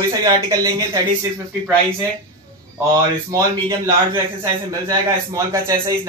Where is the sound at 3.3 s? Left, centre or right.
Centre.